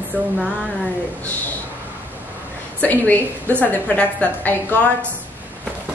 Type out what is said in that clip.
So much. So anyway, those are the products that I got.